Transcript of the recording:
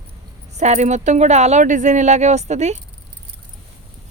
శారీ మొత్తం కూడా all over design ఇలాగే వస్తుంది.